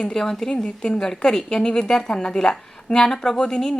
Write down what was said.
केंद्रीय मंत्री नितीन गडकरी यांनी विद्यार्थ्यांना दिला. ज्ञानप्रबोधिनी.